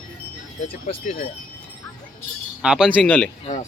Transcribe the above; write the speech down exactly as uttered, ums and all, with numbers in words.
त्याचे पस्तीस हजार. हा पण सिंगल आहे? हा.